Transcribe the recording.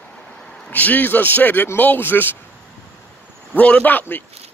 Jesus said that Moses wrote about me.